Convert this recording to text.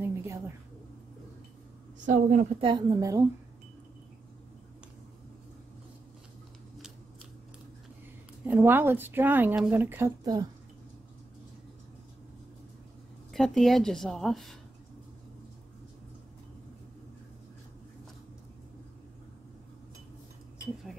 Together. So we're going to put that in the middle. And while it's drying, I'm going to cut the edges off. See if I